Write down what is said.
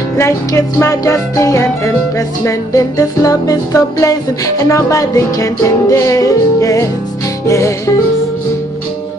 Like His Majesty and Empress Menen, this love is so blazing and nobody can end it. Yes, yes.